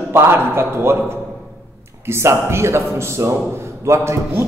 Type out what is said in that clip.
Padre católico que sabia da função, do atributo.